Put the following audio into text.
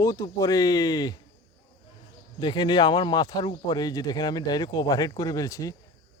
বহুত উপরে দেখেন, এই আমার মাথার উপরে, এই যে দেখেন আমি ডাইরেক্ট ওভারহেড করে ফেলছি।